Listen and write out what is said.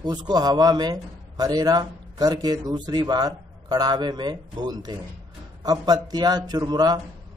उसको हवा में फरेरा करके दूसरी बार कड़ावे में भूनते हैं। अब पत्तियां चुरमुरा।